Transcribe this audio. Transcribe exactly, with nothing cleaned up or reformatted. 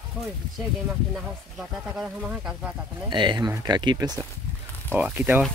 Foi, cheguei aqui na roça das batatas, agora vamos arrancar as batatas, né? É, vamos arrancar aqui, pessoal. Ó, aqui tá.